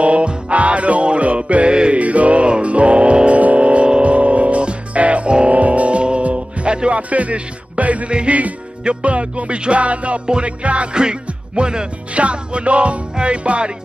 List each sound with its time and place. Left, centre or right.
0.0 s music: right
2.0 s music: right
8.1 s music: right
10.2 s music: right
10.6 s music: right